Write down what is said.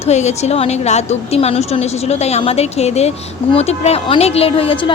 হয়ে গেছিলো, অনেক রাত অবধি মানুষজন এসেছিলো, তাই আমাদের খেয়ে দিয়ে ঘুমোতে প্রায় অনেক লেট হয়ে গেছিলো।